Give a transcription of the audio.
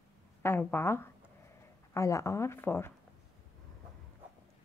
4 على R4.